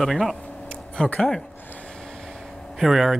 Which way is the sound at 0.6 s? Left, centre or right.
Left.